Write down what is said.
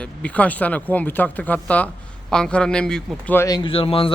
Birkaç tane kombi taktık. Hatta Ankara'nın en büyük mutfağı, en güzel manzara.